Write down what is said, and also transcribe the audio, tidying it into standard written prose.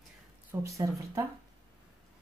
Sobserverta.